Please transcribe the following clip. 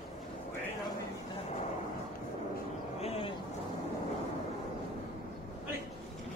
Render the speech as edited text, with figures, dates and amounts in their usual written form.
Buena, perrita. Bien. Allez.